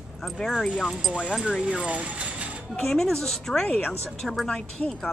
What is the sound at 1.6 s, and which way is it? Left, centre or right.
Speech, right.